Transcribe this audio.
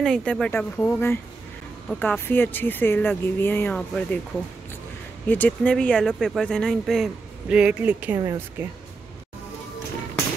नहीं थे बट अब हो गए और काफ़ी अच्छी सेल लगी हुई है यहाँ पर। देखो ये जितने भी येलो पेपर्स हैं ना, इन पे रेट लिखे हुए हैं उसके।